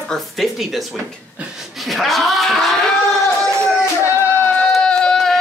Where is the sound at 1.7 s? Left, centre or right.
Centre.